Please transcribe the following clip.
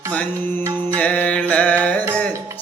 മഞ്ഞളര.